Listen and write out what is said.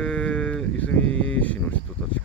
いすみ市の人たち。